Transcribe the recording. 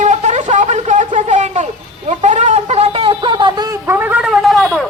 ఒక్కరు షాపులు క్లోజ్ చేసేయండి. ఇద్దరు అంతకంటే ఎక్కువ మంది గుమిగూడి ఉండరాదు.